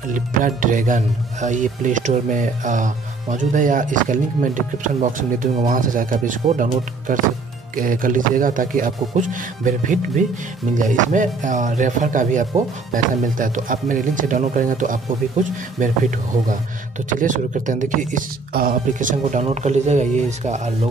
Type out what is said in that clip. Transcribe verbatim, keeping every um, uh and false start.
Libra dragon ये play store में मौजूद है, या इसका लिंक मैं डिस्क्रिप्शन बॉक्स में दे दूँगा, वहाँ से जाकर आप इसको डाउनलोड कर सकते कर लीजिएगा ताकि आपको कुछ बेनिफिट भी मिल जाए। इसमें रेफर का भी आपको पैसा मिलता है, तो आप मेरे लिंक से डाउनलोड करेंगे तो आपको भी कुछ बेनिफिट होगा। तो चलिए शुरू करते हैं। देखिए इस एप्लीकेशन को डाउनलोड कर लीजिएगा, ये इसका लोगो।